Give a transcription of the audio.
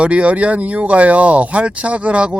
여리여리한 이유가요, 활착을 하고.